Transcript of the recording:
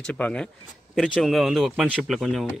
பிரிச்சுப்பாங்க. பிரித்தவங்க வந்து ஒர்க்மேன்ஷிப்பில் கொஞ்சம்.